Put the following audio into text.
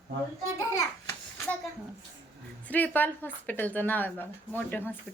ही धरा बघा. श्रीपाल हॉस्पिटलचं नाव आहे बघा, मोठे हॉस्पिटल.